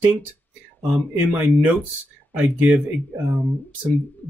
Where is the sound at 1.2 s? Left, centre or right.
Right.